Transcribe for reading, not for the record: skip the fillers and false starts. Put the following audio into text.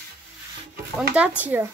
Und das hier.